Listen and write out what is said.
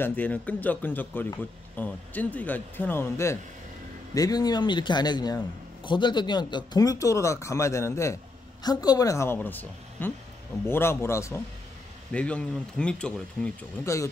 안 돼. 얘는 끈적끈적거리고 찐득이가 튀어나오는데 내병님 하면 이렇게 안 해. 그냥 거들 때 그냥 독립적으로 다 감아야 되는데 한꺼번에 감아버렸어. 응? 몰아서. 내병님은 독립적으로 해. 독립적으로. 그러니까 이거.